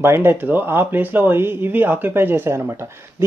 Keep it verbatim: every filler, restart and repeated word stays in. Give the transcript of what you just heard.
Bind అవుతుందో ఆ ప్లేస్లో పోయి ఇవి ఆక్యుపై చేసాయి అనమాట.